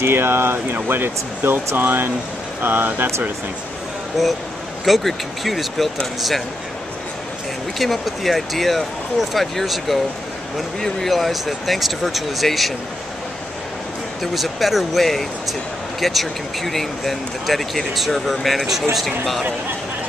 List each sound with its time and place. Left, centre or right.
0.0 s speech: right
4.2 s speech: centre
7.8 s speech: centre
14.2 s speech: centre